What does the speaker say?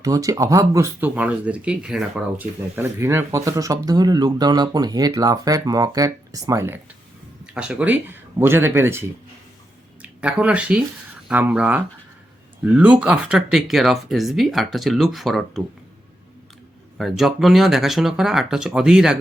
হচ্ছে অভাবগ্রস্ত মানুষদেরকে ঘৃণা করা উচিত নয়। তাহলে ঘৃণার কতটা শব্দ হলো? Look down upon, hate, laugh at, mock at, smile at. আশা করি বোঝাতে পেরেছি। এখন আসি আমরা look after, take care of SB, আর একটা হচ্ছে look forward to, মানে যত্ন নেওয়া, দেখাশোনা করা, আর একটা হচ্ছে অধীর।